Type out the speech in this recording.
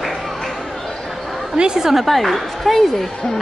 And this is on a boat, it's crazy.